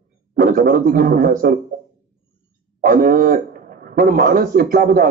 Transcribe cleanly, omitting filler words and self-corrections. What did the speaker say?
મને ખબર હતી કે પ્રોફેસર અને પણ માણસ એટલા બધા.